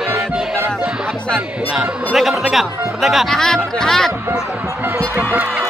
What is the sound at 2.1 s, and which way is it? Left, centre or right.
Music, centre.